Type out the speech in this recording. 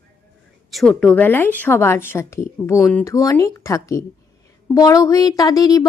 ছোটবেলায় সবার সাথে বন্ধু অনেক থাকে, বড় হয়ে তাদেরই।